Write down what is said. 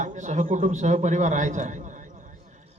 सहकुटुंब सहपरिवार राहायचं आहे.